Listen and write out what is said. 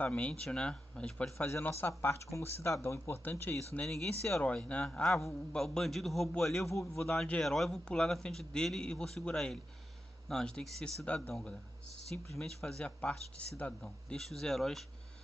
Né? A gente pode fazer a nossa parte como cidadão. O importante é isso, né? Ninguém ser herói, né? Ah, o bandido roubou ali, eu vou dar uma de herói, vou pular na frente dele e vou segurar ele. Não, a gente tem que ser cidadão, galera. Simplesmente fazer a parte de cidadão. Deixa os heróis.